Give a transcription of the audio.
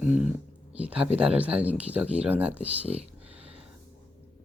이 다비다를 살린 기적이 일어나듯이.